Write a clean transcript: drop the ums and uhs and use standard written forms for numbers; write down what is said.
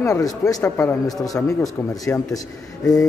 Respuesta para nuestros amigos comerciantes.